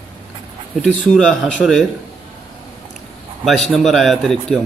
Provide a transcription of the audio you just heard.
এটি সূরা হাশরের 22 নম্বর আয়াতের একটি অংশ।